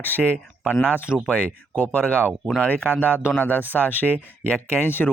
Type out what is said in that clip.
850 रुपये. कोपरगाव उन्हाळी कांदा 2681.